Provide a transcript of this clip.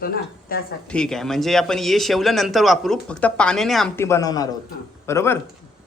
ना त्यासाठी. ठीक आहे, म्हणजे आपण ये शेवलं नंतर वापरू, फक्त पाण्याने आमटी बनवणार आहोत. बरोबर.